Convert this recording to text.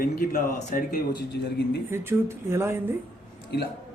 వెనక్కి ఇట్లా సైడ్కి వచ్చి జరిగింది. ఎలా అయింది? ఇలా.